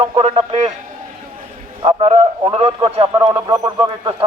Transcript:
করেন না প্লিজ। আপনারা অনুরোধ করছি, আপনারা অনুগ্রহপূর্বক একটু।